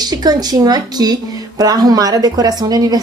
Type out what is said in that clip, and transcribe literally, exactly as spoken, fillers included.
Este cantinho aqui para arrumar a decoração de aniversário.